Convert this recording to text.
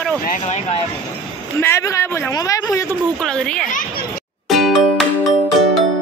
मैं तो भाई गायब हो जाऊंगा। मैं भी गायब हो जाऊंगा भाई, मुझे तो भूख लग रही है।